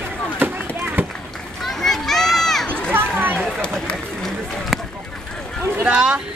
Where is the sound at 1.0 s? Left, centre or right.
Right.